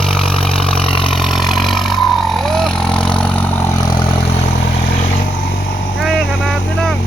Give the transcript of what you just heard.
โอ้ ไงขนาดพี่น้อง